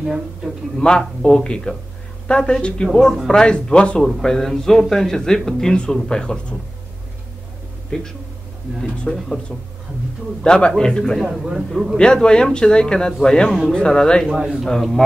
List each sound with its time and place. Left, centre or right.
0.7 s speech: centre
7.9 s speech: centre
10.4 s speech: centre
11.2 s a man's voice: centre
12.0 s speech: centre
14.3 s a man's voice: centre
14.6 s a man's voice: centre